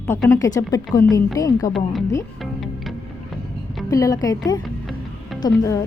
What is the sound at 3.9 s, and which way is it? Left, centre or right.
A woman's voice, centre.